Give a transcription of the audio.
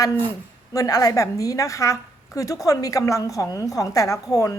เงินอะไรแบบนี้นะคะ คือทุกคนมีกำลังของแต่ละคน